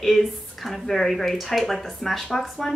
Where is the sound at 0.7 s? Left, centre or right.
Centre.